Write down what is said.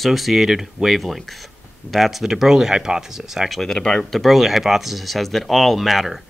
Associated wavelength. That's the de Broglie hypothesis. Actually, the de Broglie hypothesis says that all matter